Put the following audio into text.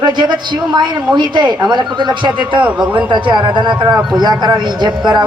जगत शिवमायेने मोहित आहे. आम्हाला कुठे लक्षात येतं? भगवंताची आराधना करावं, पूजा करावी, जप करावं.